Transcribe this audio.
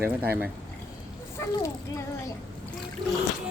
ดี๋ยวก็ถ่ายใหม่ สนุกเลยอะ